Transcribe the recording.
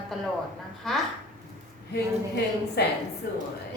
ตลอดนะคะ เฮงเฮงแสนสวย